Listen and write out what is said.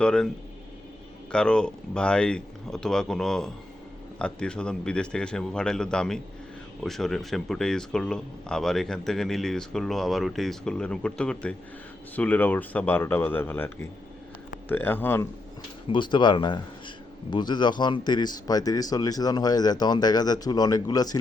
ধরেন কারো ভাই অথবা কোনো আত্মীয় স্বজন বিদেশ থেকে শ্যাম্পু পাঠাইলো দামি, ওই শ্যাম্পুটা ইউজ করলো, আবার এখান থেকে নিলে ইউজ করলো, আবার ওইটা ইউজ করলো, এরকম করতে করতে চুলের অবস্থা বারোটা বাজায় ফেলে আর কি। তো এখন বুঝতে পারে না, বুঝে যখন 30, 35, 40 জন হয়ে যায় তখন দেখা যায় চুল অনেকগুলো ছিল।